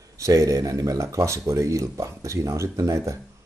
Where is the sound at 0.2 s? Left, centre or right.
Right.